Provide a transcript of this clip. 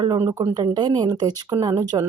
వండుకుంటుంటే నేను తెచ్చుకున్నాను జొన్న.